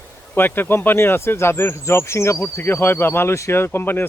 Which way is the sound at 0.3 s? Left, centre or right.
Left.